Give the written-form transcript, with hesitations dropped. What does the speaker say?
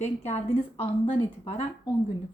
Denk geldiğiniz andan itibaren 10 günlük.